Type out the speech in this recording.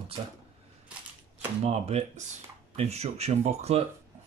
Some more bits. Instruction booklet.